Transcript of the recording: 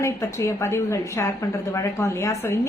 பற்றிய பதிவுகள் ஷேர் பண்றது வழக்கம் இல்லையா? ஸோ.